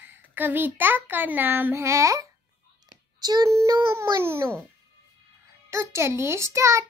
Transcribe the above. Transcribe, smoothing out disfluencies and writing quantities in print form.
कविता का नाम है चुन्नू मुन्नू। तो चलिए स्टार्ट।